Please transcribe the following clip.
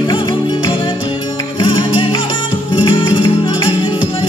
Lo mismo de nuevo, ya llegó la luna, luna de mi ensueño.